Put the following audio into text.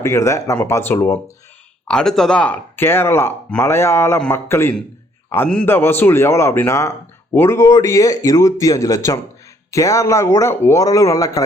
அப்படிங்கிறத நம்ம பார்த்து சொல்லுவோம். அடுத்ததாக கேரளா மலையாள மக்களின் அந்த வசூல் எவ்வளோ அப்படின்னா 1,25,00,000. கேரளா கூட ஓரளவு நல்லா.